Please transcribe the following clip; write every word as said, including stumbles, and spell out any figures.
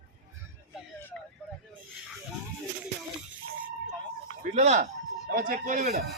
বিটলাদা, আবার চেক করে নেবে।